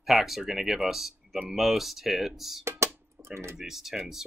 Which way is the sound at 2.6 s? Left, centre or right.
Right.